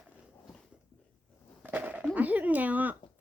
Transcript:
맛있네요.